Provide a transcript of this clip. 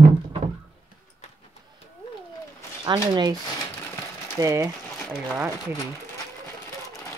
Underneath there, are you right, kitty?